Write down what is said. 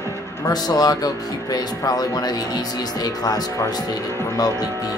Murcielago Coupe is probably one of the easiest A-class cars to remotely beat.